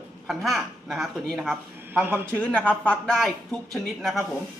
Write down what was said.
1,500นะฮะตัวนี้นะครับทำความชื้นนะครับ ฟักได้ทุกชนิดนะครับผม